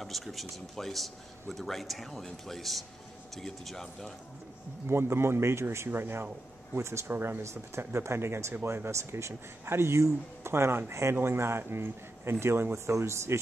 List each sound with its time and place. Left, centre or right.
0.0 s a man's voice: centre
4.8 s speech: right
5.9 s speech: right
6.8 s speech: right
7.1 s speech: right
7.8 s speech: right
11.1 s speech: right